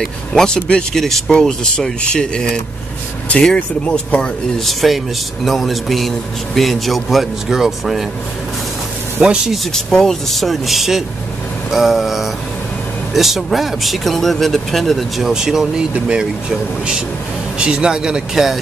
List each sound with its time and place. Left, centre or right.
0.0 s speech: centre
3.5 s speech: left
4.6 s a man's voice: centre
9.2 s speech: centre
9.7 s a man's voice: centre